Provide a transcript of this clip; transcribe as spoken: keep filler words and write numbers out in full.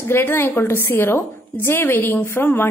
Greater than equal to zero, j varying from one.